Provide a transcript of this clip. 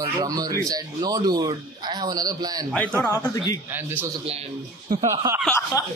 Drummer said, "No, dude, I have another plan." I thought after the gig. And this was the plan.